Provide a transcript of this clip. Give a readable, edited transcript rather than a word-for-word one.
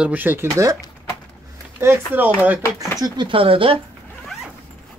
Bu şekilde. Ekstra olarak da küçük bir tane de.